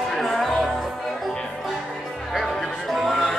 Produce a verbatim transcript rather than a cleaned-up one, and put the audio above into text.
They haven't given him one.